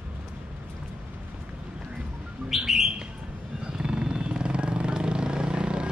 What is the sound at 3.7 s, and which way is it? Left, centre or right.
Vehicle, right.